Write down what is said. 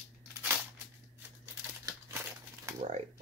Right.